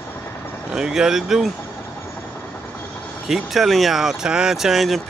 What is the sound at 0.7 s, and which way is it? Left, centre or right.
Speech, centre.